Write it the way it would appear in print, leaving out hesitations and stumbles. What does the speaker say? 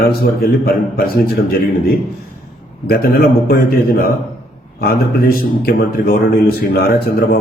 Canals వరకు వెళ్ళి పరిశీలించడం జరిగినది. గత నెల 30వ తేదీన ఆంధ్రప్రదేశ్ ముఖ్యమంత్రి గౌరవనీయులు శ్రీ నారా చంద్రబాబు.